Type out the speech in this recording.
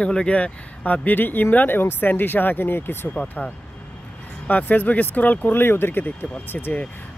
হলো গিয়ে বিডি ইমরান এবং স্যান্ডি সাহাকে নিয়ে কিছু কথা। ফেসবুক স্ক্রল করলেই ওদেরকে দেখতে পাচ্ছি যে।